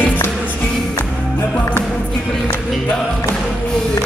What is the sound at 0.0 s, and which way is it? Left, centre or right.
Music, left.